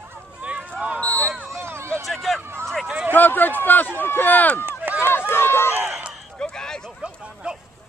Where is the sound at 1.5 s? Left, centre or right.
Right.